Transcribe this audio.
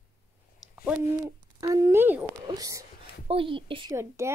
Or nails. Or if you're dead.